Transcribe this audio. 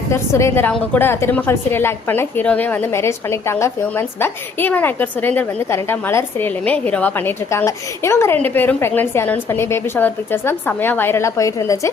Actor Surender அவங்க கூட திருமகள் serial act பண்ண ஹீரோவே வந்து மேரேஜ் பண்ணிக்கிட்டாங்க few months back. Even actor Surender வந்து கரண்டாக மலர் சீரியலுமே ஹீரோவாக பண்ணிட்டு இருக்காங்க. இவங்க ரெண்டு பேரும் பிரெக்னன்சி அனௌன்ஸ் பண்ணி பேபி ஷவர் பிக்சர்ஸ்லாம் செமையாக வைரலாக போயிட்டு இருந்துச்சு.